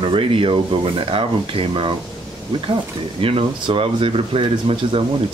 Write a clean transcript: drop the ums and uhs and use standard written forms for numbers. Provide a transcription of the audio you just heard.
The radio, but when the album came out, we copped it, you know, so I was able to play it as much as I wanted.